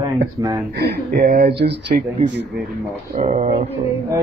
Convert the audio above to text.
Thanks, man. Yeah, just check this. Thank you very much.